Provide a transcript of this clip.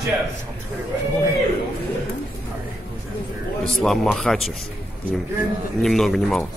Ислам Махачев. Ни много ни мало.